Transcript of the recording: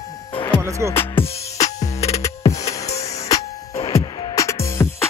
Come on, let's go.